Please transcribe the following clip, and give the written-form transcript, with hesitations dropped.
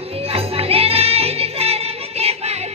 अपने राज धर्म के।